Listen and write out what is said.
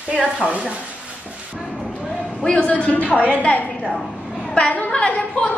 先给它炒一下。我有时候挺讨厌戴妃的，摆弄他那些破。